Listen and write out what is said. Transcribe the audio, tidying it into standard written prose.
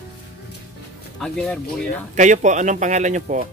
Aguilar Burina. Kayo po, anong pangalan niyo po?